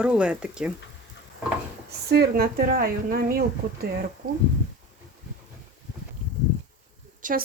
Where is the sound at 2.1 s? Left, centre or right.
Right.